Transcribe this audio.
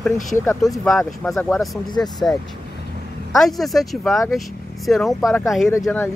Preencher 14 vagas, mas agora são 17. As 17 vagas serão para a carreira de analista.